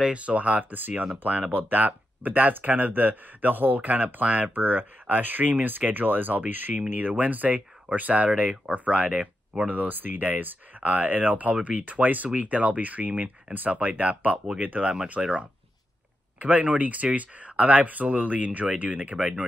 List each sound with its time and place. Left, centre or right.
0.0 s speech: right
0.7 s speech: right
8.3 s speech: right
15.2 s speech: centre
16.3 s speech: right